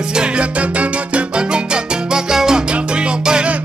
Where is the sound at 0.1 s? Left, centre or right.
Right.